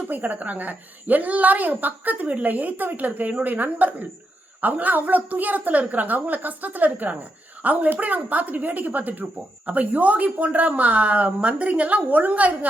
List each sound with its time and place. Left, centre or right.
0.1 s a woman's voice: right